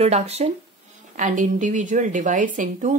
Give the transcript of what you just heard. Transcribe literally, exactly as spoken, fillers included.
Reproduction and individual divides into